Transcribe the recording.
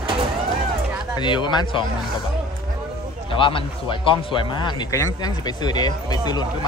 ก็จะอยู่ประมาณ 20,000 กว่าบาท แต่ว่ามันสวย กล้องสวยมาก นี่ก็ยังสิไปซื้อเด้ ไปซื้อรุ่นคือ